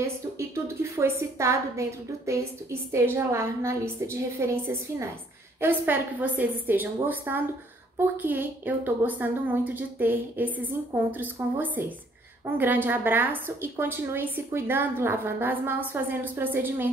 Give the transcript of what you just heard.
E tudo que foi citado dentro do texto esteja lá na lista de referências finais. Eu espero que vocês estejam gostando, porque eu estou gostando muito de ter esses encontros com vocês. Um grande abraço e continuem se cuidando, lavando as mãos, fazendo os procedimentos.